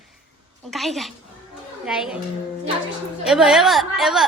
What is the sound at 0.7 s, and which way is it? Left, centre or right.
A woman's voice, centre.